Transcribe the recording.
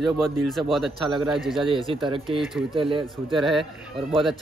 मुझे बहुत दिल से बहुत अच्छा लग रहा है। जीजा जी ऐसी तरक्की छूते रहे और बहुत अच्छा।